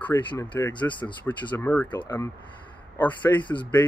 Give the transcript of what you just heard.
Creation into existence, which is a miracle. And our faith is based